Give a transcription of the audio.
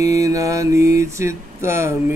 నీ చిత్తమే.